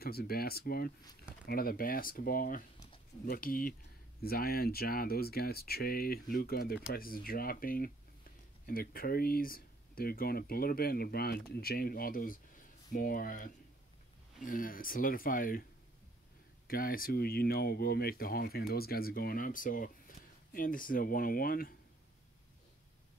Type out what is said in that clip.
Comes to basketball, a lot of the basketball rookie, Zion, Ja, those guys, Trey, Luka, their prices are dropping. And the Currys, they're going up a little bit. And LeBron James, all those more solidified guys who you know will make the Hall of Fame, those guys are going up. So, and this is a 101.